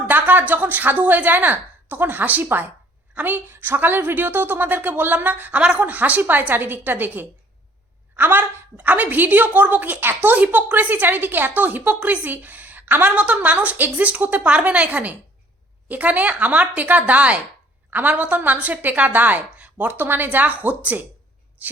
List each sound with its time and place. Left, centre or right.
0.1 s a woman's voice: right